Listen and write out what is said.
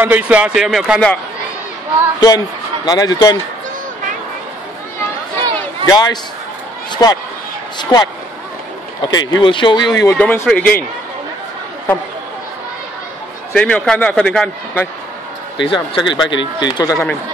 看多一次啊，谁有没有看到？蹲，男孩子蹲。Guys, squat, squat. Okay, he will show you, he will demonstrate again. Come. 谁没有看到？快点看，来，等一下，下个礼拜给你坐在上面。